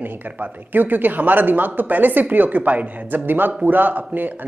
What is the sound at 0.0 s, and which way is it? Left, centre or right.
Speech, right.